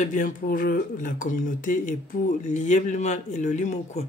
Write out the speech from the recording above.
Bien pour la communauté et pour lieblement et le limo quoi.